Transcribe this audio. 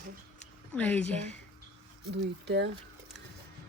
এই যে দুইটা।